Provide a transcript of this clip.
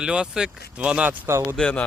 Льосик, 12 година.